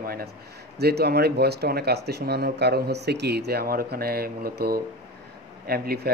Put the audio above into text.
Minus. যেহেতু আমার এই ভয়েসটা অনেক আস্তে শোনানোর কারণ হচ্ছে কি যে আমার ওখানে মূলত অ্যাম্পলিফায়ার।